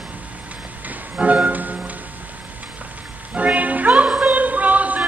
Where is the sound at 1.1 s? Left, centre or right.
Right.